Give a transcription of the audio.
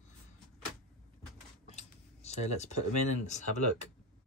So let's put them in and let's have a look.